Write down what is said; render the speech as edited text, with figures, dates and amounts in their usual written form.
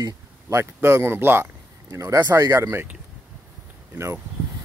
like the thug on the block. You know, that's how you got to make it, you know.